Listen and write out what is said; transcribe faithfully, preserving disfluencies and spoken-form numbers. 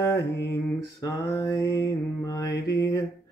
Lang syne, my dear.